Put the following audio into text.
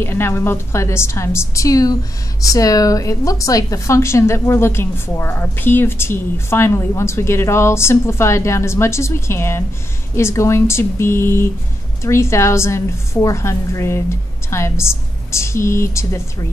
And now we multiply this times 2. So it looks like the function that we're looking for, our p of t, finally, once we get it all simplified down as much as we can, is going to be 3,400 times t to the 3.